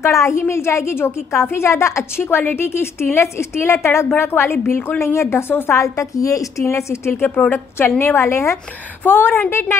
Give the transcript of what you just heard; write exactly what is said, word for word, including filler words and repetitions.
कढ़ाई मिल जाएगी, जो कि काफ़ी ज़्यादा अच्छी क्वालिटी की स्टेनलेस स्टील है, तड़क भड़क वाली बिल्कुल नहीं है। दसों साल तक ये स्टेनलेस स्टील के प्रोडक्ट चलने वाले हैं। Four hundred.